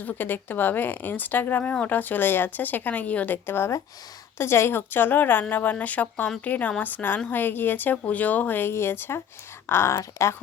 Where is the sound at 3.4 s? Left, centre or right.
Left.